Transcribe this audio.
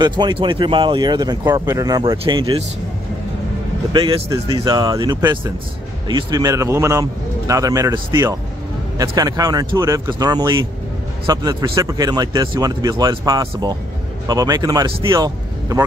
For the 2023 model year, they've incorporated a number of changes. The biggest is these the new pistons. They used to be made out of aluminum, now they're made out of steel. That's kind of counterintuitive because normally something that's reciprocating like this, you want it to be as light as possible. But by making them out of steel, they're more